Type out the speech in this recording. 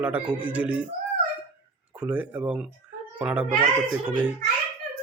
খুব ইজিলি খুলে এবং পানাটা ব্যবহার করতে খুবই।